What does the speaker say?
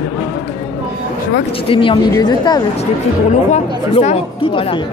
Je vois que tu t'es mis en milieu de table, tu t'es pris pour le roi, c'est ça? Le roi, tout à fait.